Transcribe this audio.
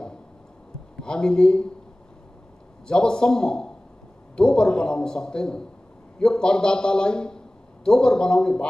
हामीले जबसम्म दोबर बनाउन सक्दैनौँ, यो करदातालाई दोबर बनाउने।